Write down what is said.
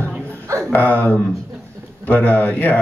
Yeah,